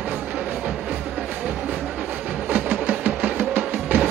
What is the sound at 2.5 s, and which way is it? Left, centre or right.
Music, right.